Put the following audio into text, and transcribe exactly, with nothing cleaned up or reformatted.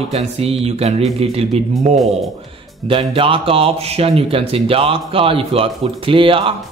You can see you can read little bit more. Then darker option, you can see darker. If you are put clear.